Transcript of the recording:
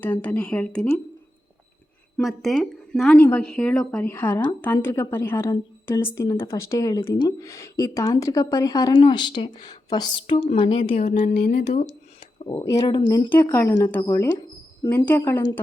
ಅಂತಲೇ ಹೇಳ್ತೀನಿ. ಮತ್ತು ನಾನಿವಾಗ ಹೇಳೋ ಪರಿಹಾರ ತಾಂತ್ರಿಕ ಪರಿಹಾರ ಅಂತ ತಿಳಿಸ್ತೀನಿ ಅಂತ ಫಸ್ಟೇ ಹೇಳಿದ್ದೀನಿ. ಈ ತಾಂತ್ರಿಕ ಪರಿಹಾರನೂ ಅಷ್ಟೇ, ಫಸ್ಟು ಮನೆ ದೇವ್ರನ್ನ ನೆನೆದು ಎರಡು ಮೆಂತ್ಯ ಕಾಳನ್ನು ತಗೊಳ್ಳಿ. ಮೆಂತ್ಯ ಕಾಳನ್ನು.